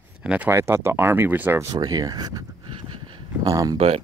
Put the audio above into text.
And that's why I thought the Army Reserves were here. But